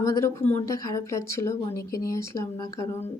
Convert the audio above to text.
আমাদেরও খুব মনটা খারাপ লাগছিল, বনিকে নিয়ে আসলাম না, কারণ।